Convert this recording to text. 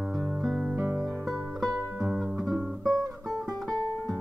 (no speech)